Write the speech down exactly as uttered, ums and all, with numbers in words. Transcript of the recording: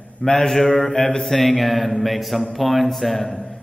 Measure everything and make some points and.